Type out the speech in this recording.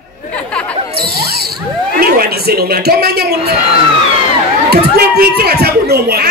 Niwandize n'omulala tomanya munno. Kati gweguyite batabo n'omwana.